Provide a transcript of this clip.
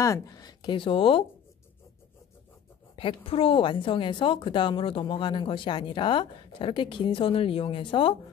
계속 100% 완성해서 그 다음으로 넘어가는 것이 아니라, 자, 이렇게 긴 선을 이용해서